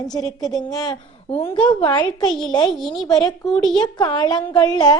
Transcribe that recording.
அமைஞ்சிருக்குதுங்க. உங்க வாழ்க்கையில இனி வரக்கூடிய காலங்கள்ல.